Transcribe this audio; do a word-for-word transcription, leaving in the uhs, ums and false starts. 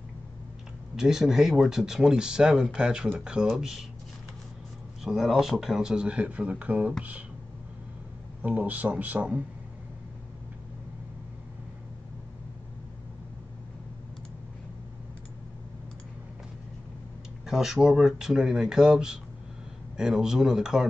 Jason Heyward to twenty-seven, patch for the Cubs. So that also counts as a hit for the Cubs. A little something, something. Kyle Schwarber, two ninety-nine Cubs. And Ozuna, the Cardinals.